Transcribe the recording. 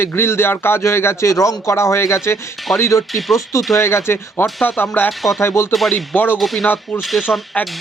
Grill দেওয়ার কাজ হয়ে গেছে, রং করা হয়ে গেছে, করিডোরটি প্রস্তুত হয়ে গেছে। অর্থাৎ আমরা এক কথায় বলতে পারি বড় গোপীনাথপুর স্টেশন একদম।